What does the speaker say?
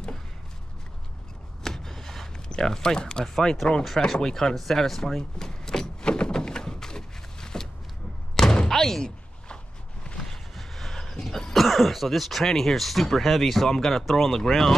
Yeah, I find throwing trash away kind of satisfying. Aye. So this tranny here is super heavy, so I'm gonna throw on the ground.